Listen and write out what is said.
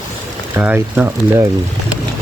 Kahit na ulan.